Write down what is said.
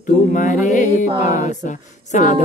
तुम्हारे पासा.